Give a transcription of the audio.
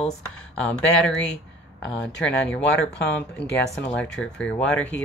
Battery, turn on your water pump, and gas and electric for your water heater.